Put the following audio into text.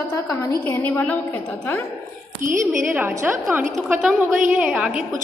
था कहानी कहने वाला, वो कहता था कि मेरे राजा, कहानी तो ख़त्म हो गई है, आगे कुछ।